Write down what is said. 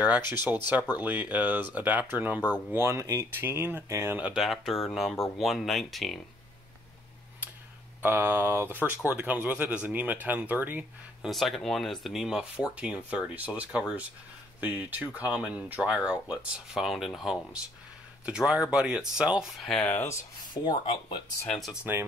They're actually sold separately as adapter number 118 and adapter number 119. The first cord that comes with it is a NEMA 1030, and the second one is the NEMA 1430. So this covers the two common dryer outlets found in homes. The DryerBuddy itself has four outlets, hence its name,